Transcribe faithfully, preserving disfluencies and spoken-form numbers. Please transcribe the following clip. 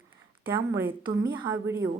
त्यामुळे तुम्ही हा व्हिडिओ.